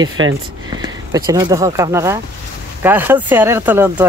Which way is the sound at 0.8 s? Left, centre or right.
Centre.